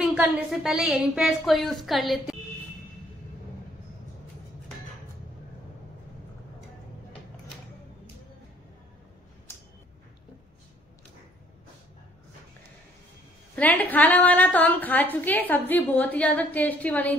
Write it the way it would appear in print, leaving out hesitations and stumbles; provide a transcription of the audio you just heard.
करने से पहले यहीं पे इसको यूज कर लेते हैं। फ्रेंड खाना वाना तो हम खा चुके हैं, सब्जी बहुत ही ज्यादा टेस्टी बनी।